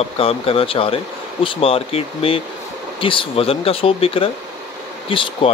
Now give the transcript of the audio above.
आप काम करना चाह रहे हैं उस मार्केट में किस वज़न का सोप बिक रहा है, किस।